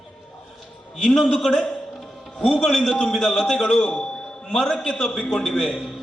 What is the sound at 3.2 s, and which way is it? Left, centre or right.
A man's voice, centre.